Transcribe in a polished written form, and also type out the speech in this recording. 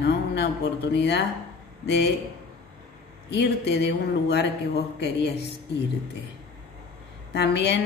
¿No? Una oportunidad de irte de un lugar que vos querías irte. También.